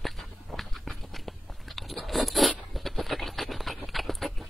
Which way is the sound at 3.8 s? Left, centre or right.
Centre.